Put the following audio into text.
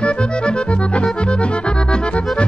(no speech)